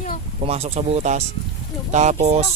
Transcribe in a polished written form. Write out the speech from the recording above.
Pumasok sa butas. Tapos,